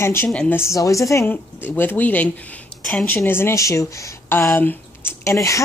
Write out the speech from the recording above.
Tension, and this is always a thing with weaving, tension is an issue. And it